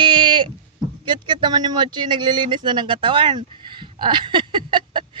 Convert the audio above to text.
Cute-cute naman ni Mochi, naglilinis na ng katawan.